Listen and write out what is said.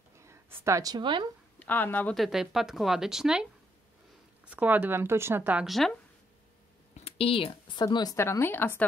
Стачиваем, а на вот этой подкладочной складываем точно так же. И с одной стороны оставляем.